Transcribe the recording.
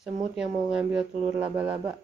Semut yang mau ngambil telur laba-laba.